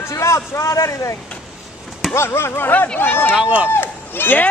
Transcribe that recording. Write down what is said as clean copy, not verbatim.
Two outs, run out anything. Run, run, run, run, run, run. Not low. Yeah.